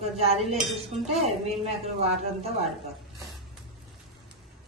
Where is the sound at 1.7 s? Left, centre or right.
Right.